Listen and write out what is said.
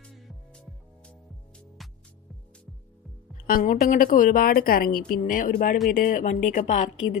അങ്ങോട്ടും ഇങ്ങോട്ടൊക്കെ ഒരുപാട് കറങ്ങി. പിന്നെ ഒരുപാട് പേര് വണ്ടിയൊക്കെ പാർക്ക് ചെയ്തിട്ട്.